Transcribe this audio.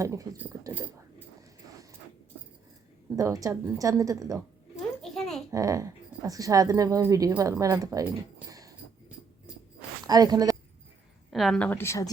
হয়নি, ফেসবুকেরটা দেবো। দাও, চাঁদনিটাতে দাও। এখানে। হ্যাঁ, আজকে সারাদিন এভাবে ভিডিও বানাতে পারিনি। আর এখানে রান্নাবাটি সাজিয়ে।